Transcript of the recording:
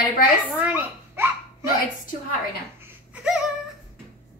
Ready, Bryce? Want it. No, it's too hot right now.